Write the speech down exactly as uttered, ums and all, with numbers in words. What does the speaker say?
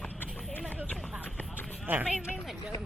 เฮ้ยมันรู้สึกแบบ อ่ะ ไม่ไม่เหมือนเดิม.